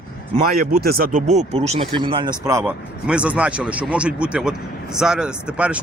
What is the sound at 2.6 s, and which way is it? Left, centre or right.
Speech, centre.